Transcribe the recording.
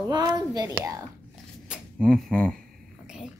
Long video. Mm-hmm. Okay.